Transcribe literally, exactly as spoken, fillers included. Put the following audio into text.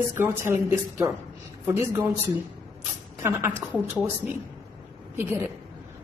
This girl telling this girl, for this girl to kind of act cold towards me. You get it?